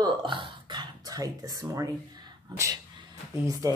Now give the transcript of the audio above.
Ugh, God, I'm tight this morning. These days.